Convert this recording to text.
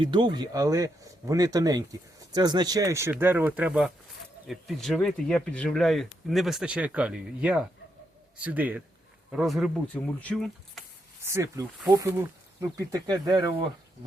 Довгі, але вони тоненькі. Це означає, що дерево треба підживити. Я підживляю, не вистачає калію. Я сюди розгребу цю мульчу, сиплю попелу. Ну, під таке дерево.